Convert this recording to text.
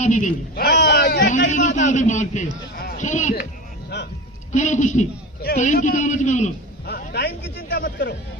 भी देंगे। हाँ, ये सही बात है। भागते हैं। शाबाश, करो कुश्ती। टाइम कितना बच गया? टाइम की चिंता मत करो।